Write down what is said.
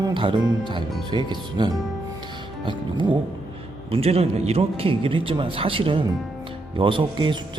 다른 자연수의 개수는, 뭐 문제는 이렇게 얘기를 했지만 사실은 6개의 숫자.